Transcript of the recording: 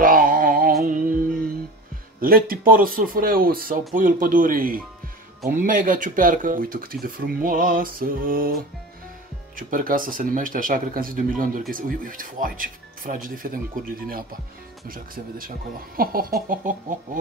Laetiporus sulphureus sau puiul pădurii. O mega ciupercă. Uite cât e de frumoasă! Ciuperca asta se numește așa, cred că am zis de un milion de ori chestii. Uite, uite, uai, ce frage de fete îmi curge din apa. Nu știu dacă se vede și acolo.